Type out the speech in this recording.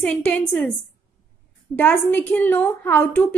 Sentences. Does Nikhil know how to